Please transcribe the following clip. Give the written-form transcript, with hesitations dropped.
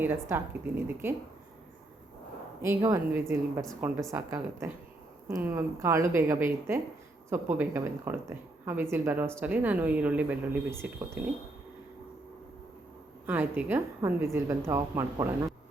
ನೀರಷ್ಟು ಹಾಕಿದ್ದೀನಿ ಇದಕ್ಕೆ. ಈಗ ಒಂದು ವಿಸಿಲ್ ಬರ್ಸ್ಕೊಂಡ್ರೆ ಸಾಕಾಗುತ್ತೆ. ಕಾಳು ಬೇಗ ಬೇಯುತ್ತೆ, ಸೊಪ್ಪು ಬೇಗ ಬೆಂದ್ಕೊಳ್ಳುತ್ತೆ. ಆ ವಿಸಿಲ್ ಬರೋ ಅಷ್ಟರಲ್ಲಿ ನಾನು ಈರುಳ್ಳಿ ಬೆಳ್ಳುಳ್ಳಿ ಬಿಡಿಸಿಟ್ಕೋತೀನಿ. ಆಯ್ತು, ಈಗ ಒಂದು ವಿಸಿಲ್ ಬಂತು, ಆಫ್ ಮಾಡ್ಕೊಳ್ಳೋಣ.